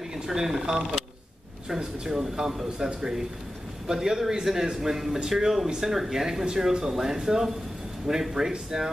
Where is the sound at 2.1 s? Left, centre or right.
Centre.